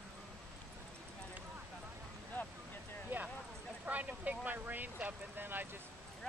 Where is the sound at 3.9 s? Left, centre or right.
Right.